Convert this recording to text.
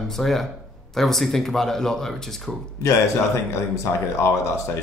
So yeah, they obviously think about it a lot though, which is cool. Yeah, so I think Metallica are at that stage.